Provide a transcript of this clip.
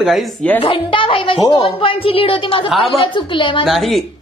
Guys, yes. घंटा भाई, माझी 2 पॉईंटची लीड होती. माझं पहिलं चुकलंय माझं. नाही.